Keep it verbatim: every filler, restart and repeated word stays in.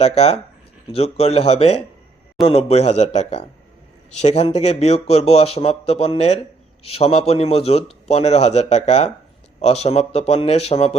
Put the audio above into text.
টাকা যোগ করলে হবে উননব্বই হাজার টাকা। সেখান থেকে বিয়োগ করব অসমাপ্ত পণ্যের সমাপনী মজুদ পনেরো হাজার টাকা। অসমাপ্ত পণ্যের সমাপনী।